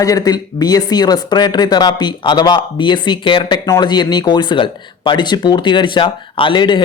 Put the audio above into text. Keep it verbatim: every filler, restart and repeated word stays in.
സാഹചര്യത്തിൽ B S C respiratory therapy അഥവാ B S C care technology എന്നീ കോഴ്സുകൾ പഠിച്ച് പൂർത്തീകരിച്ച അലൈഡ്.